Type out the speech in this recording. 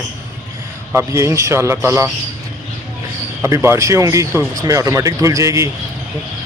अब ये इंशाअल्लाह ताला अभी बारिशें होंगी तो उसमें ऑटोमेटिक धुल जाएगी।